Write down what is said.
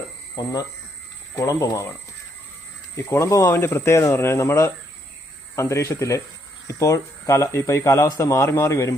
ഒന്ന് കുളമ്പ് മാവാണ്. ഈ കുളമ്പ് മാവിന്റെ പ്രത്യേകത എന്ന് പറഞ്ഞാൽ നമ്മുടെ അന്തരീക്ഷത്തിൽ ഇപ്പോൾ ഈ കാലാവസ്ഥ മാറി മാറി വരുമ്പോൾ.